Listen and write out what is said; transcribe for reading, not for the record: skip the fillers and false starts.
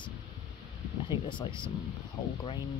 I think there's like some whole grain.